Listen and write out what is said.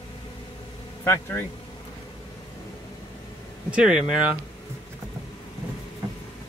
Factory. Interior mirror.